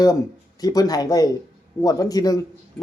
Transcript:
มที่เพิ่นให้ไว้งวดวันที่ 1 ม